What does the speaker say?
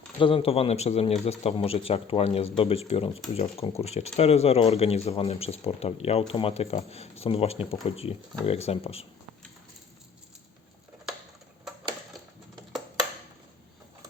Prezentowany przeze mnie zestaw możecie aktualnie zdobyć, biorąc udział w konkursie 4.0 organizowanym przez portal iAutomatyka, stąd właśnie pochodzi mój egzemplarz.